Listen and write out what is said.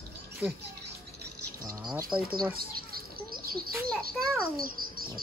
Wih, apa itu, Mas? Kita nggak tahu.